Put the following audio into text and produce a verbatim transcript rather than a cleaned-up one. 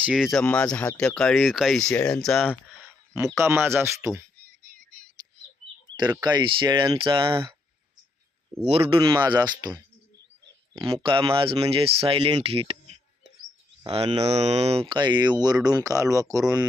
शेळीचा माज हा त्या काळी काही शेळ्यांचा मुका माज असतो, तर काही शेळ्यांचा ओरडून माज असतो. मुका माज म्हणजे सायलेंट हिट आणि काही ओरडून कालवा करून.